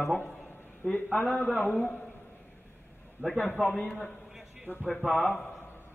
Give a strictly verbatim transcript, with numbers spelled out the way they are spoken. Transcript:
Et Alain Darou, la Calformine se prépare.